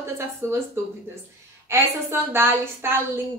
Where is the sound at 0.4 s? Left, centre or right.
Right.